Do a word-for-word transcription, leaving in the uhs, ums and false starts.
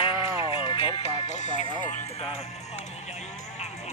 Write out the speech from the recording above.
าวของฝากของฝากเอาปากกา